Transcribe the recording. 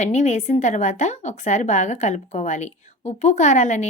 అన్నీ వేసిన తర్వాత ఒకసారి బాగా కలుపుకోవాలి. ఉప్పు కారాలు.